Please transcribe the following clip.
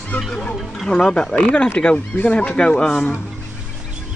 I don't know about that. You're gonna have to go. You're gonna have to go.